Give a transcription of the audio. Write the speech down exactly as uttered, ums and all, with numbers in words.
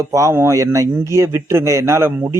பாவம், என்னை இங்கேயே விட்டுருங்க, என்னால முடி.